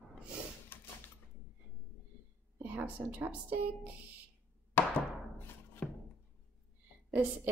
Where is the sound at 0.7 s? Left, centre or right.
Left.